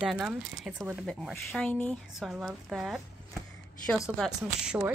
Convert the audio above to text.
Denim. It's a little bit more shiny, so I love that. She also got some shorts.